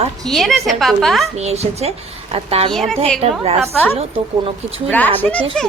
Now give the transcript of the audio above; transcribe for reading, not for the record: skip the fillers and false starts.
কি এনেছে পাপা? নিয়ে এসেছে, আর তার মধ্যে একটা ব্রাশ ছিল, তো কোনো কিছুই না দেখে।